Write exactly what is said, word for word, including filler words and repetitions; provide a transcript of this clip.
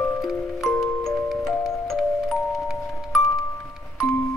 (no speech)